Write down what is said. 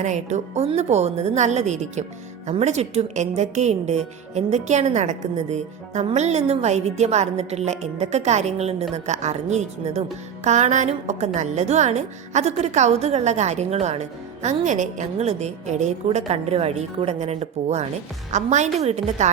ആയിട്ട് ഒന്ന് പോകുന്നത് നല്ലതായിരിക്കും. നമ്മുടെ ചുറ്റും എന്തൊക്കെയുണ്ട്, എന്തൊക്കെയാണ് നടക്കുന്നത്, നമ്മളിൽ നിന്നും വൈവിധ്യമാർന്നിട്ടുള്ള എന്തൊക്കെ കാര്യങ്ങളുണ്ടെന്നൊക്കെ അറിഞ്ഞിരിക്കുന്നതും കാണാനും ഒക്കെ നല്ലതുമാണ്. അതൊക്കെ ഒരു കൗതുകമുള്ള കാര്യങ്ങളുമാണ്. അങ്ങനെ ഞങ്ങളിത് ഇടയിൽ കൂടെ കണ്ടൊരു വഴി കൂടെ അങ്ങനെ പോവാണ്. അമ്മായിന്റെ വീട്ടിന്റെ താഴെ.